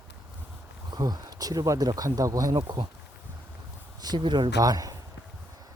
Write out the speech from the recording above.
그 치료받으러 간다고 해놓고 11월 말.